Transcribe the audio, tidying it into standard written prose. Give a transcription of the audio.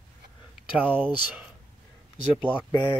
Towels, Ziploc bag.